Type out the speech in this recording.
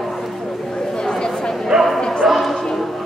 That's how you fix the machine.